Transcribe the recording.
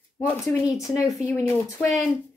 What do we need to know for you and your twin?